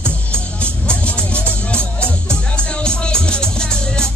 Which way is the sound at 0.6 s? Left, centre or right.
Left.